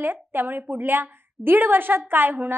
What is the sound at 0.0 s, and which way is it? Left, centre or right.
A woman's voice, right.